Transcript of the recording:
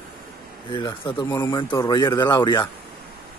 E la statua del monumento Roger de Lauria.